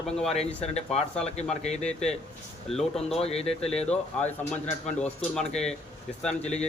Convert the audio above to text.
సందర్భంగా వారు ఏం చేశారంటే పాఠశాలకి మనకి ఏదైతే లోటు ఉందో ఏదైతే లేదో ఆ సంబంధించినటువంటి వస్తువులు మనకి ఇస్తానని.